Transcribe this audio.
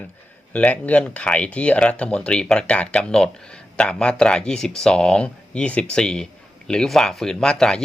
และเงื่อนไขที่รัฐมนตรีประกาศกำหนดตามมาตรา 22 24 หรือฝ่าฝืนมาตรา